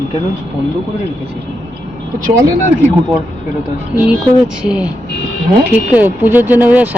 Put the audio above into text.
Entrance বন্ধ করে রেখেছে। চলে না আর কি। পর ফেরত আসবে। কি করেছে? ঠিক পুজোর জন্য।